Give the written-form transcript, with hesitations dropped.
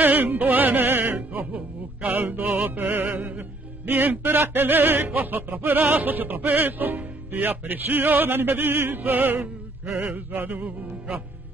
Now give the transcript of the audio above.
En eco buscándote, mientras que lejos otros brazos y otros besos te aprisionan y me dicen que ya nunca.